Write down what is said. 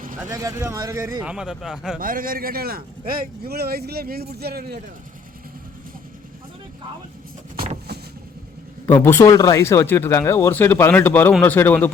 அதான் கேட்டுக்கா மதுரைக்காரி. ஆமாம் தாத்தா. மதுரைக்காரி கேட்டாலாம், ஏ இவ்வளோ வயசுக்குள்ளே மீன் பிடிச்சாருன்னு கேட்டாலாம். இப்போ புஷ் ஹோல்டர் ஐஸை வச்சுக்கிட்டு இருக்காங்க. ஒரு சைடு 18 பாரு, இன்னொரு சைடு வந்து.